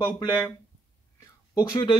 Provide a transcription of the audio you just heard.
Populair. Boxer.